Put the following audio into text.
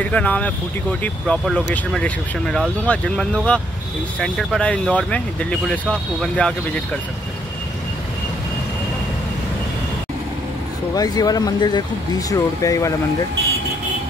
का नाम है फूटी कोटी। प्रॉपर लोकेशन में डिस्क्रिप्शन में डाल दूंगा। जिन बंदों का सेंटर पर है इंदौर में दिल्ली पुलिस का, वो बंदे आके विजिट कर सकते हैं। सो गाइस ये वाला मंदिर देखो, बीच रोड पे है ये वाला मंदिर।